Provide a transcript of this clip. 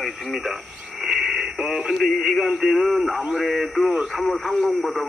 듭니다. 근데 이 시간대는 아무래도 3530보다.